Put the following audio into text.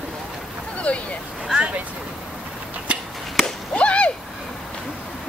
角度いいね。おい。